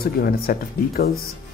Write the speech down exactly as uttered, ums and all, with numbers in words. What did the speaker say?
Also given a set of decals.